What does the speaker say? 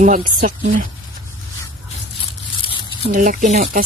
Bumagsak na. Malaki na kasi.